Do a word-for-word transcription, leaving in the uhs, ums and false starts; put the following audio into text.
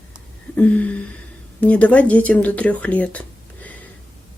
Не давать детям до трех лет.